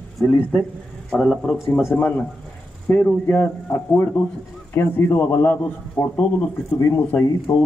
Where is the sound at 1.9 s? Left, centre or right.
Left.